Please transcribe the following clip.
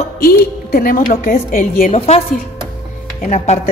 Y tenemos lo que es el hielo fácil en la parte